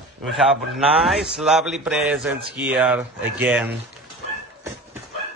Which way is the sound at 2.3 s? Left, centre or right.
Right.